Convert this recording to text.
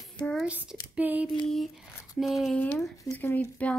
First baby name who's going to be